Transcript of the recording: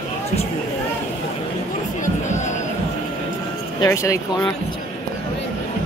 Derry City corner.